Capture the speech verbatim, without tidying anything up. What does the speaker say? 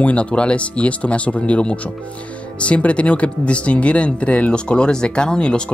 Muy naturales y esto me ha sorprendido mucho. Siempre he tenido que distinguir entre los colores de Canon y los